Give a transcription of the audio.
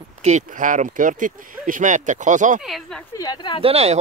Két-három kört itt, és mehettek haza. Nézd meg, figyeld rá! De ne.